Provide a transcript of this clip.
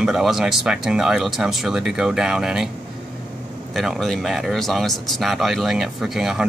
But I wasn't expecting the idle temps really to go down any. They don't really matter as long as it's not idling at freaking 100.